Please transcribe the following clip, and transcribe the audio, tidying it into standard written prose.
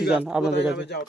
যান আপনাদের কাছে।